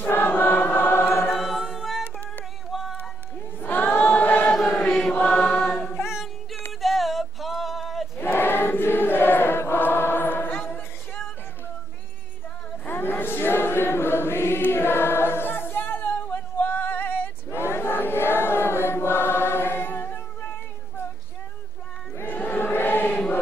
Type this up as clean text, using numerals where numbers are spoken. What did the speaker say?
From our hearts. You know everyone. Know everyone. Can do their part. Can do their part. And the children will lead us. And the children will lead us. Red, black, yellow, and white. Red, black, yellow, and white. We're the rainbow children. We're the rainbow.